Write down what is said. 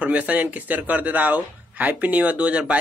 Information यानी कि share कर दे रहा हूँ। Happy new year 2022।